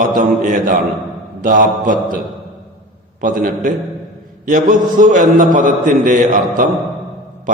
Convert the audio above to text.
പദം ഏതാണ്? ദാബത്ത്. 18. യബുസ്സു എന്ന പദത്തിന്റെ അർത്ഥം?